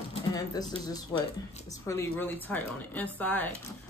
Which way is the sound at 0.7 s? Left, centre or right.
Centre.